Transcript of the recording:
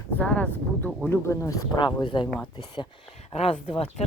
Зараз буду улюбленою справою займатися. Раз, два, три.